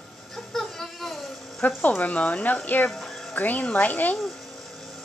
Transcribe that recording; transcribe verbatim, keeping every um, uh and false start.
Purple Ramon. Purple Ramon. No, you're Green Lightning?